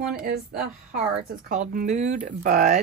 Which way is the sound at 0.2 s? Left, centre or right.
Right.